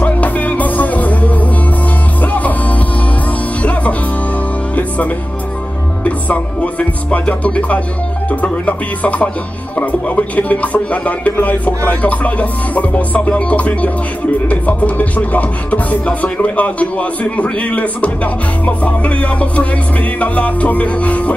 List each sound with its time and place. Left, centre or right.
0.0 s music: left
4.7 s music: left